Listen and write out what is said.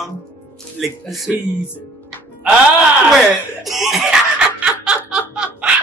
Leg piece. Ah! Where?